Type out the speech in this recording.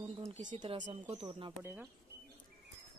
ढूंढ ढूंढ किसी तरह से हमको तोड़ना पड़ेगा।